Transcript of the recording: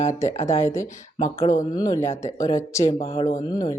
അതായത് മക്കളൊന്നുമില്ലാത്ത, ഒരൊച്ചയും ബഹളവും ഒന്നുമില്ല.